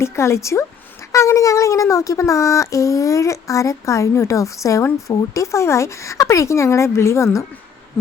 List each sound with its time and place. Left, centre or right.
0.0 s speech: left